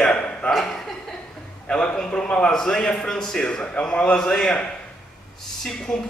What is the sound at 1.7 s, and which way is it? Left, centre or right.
Speech, centre.